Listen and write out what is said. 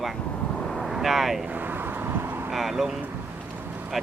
วัง ได้ ลง